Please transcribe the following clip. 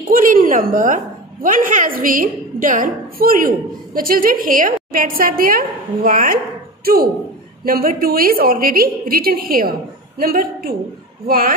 Equal in number, one has been done for you. Now children, here pets are there. 1, 2. Number 2 is already written here. Number 2. 1.